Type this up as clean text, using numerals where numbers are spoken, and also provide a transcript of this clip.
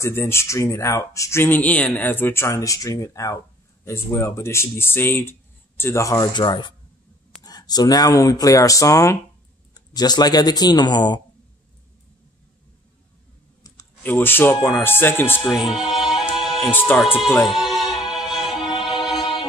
To then stream it out, streaming in as we're trying to stream it out as well. But it should be saved to the hard drive. So now when we play our song, just like at the Kingdom Hall, it will show up on our second screen and start to play.